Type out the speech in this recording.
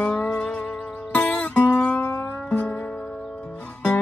(no speech)